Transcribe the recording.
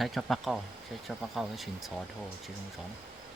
Saib tsob paj qauj, saib tsob paj qauj tab sis ntxhov dhau tsis zoo zov na.